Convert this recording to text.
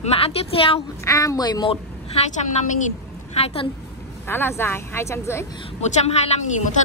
Mã tiếp theo A11 250.000, hai thân khá là dài, 250, 125.000 một thân.